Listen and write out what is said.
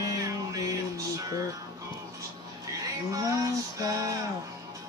In circles. It ain't my style.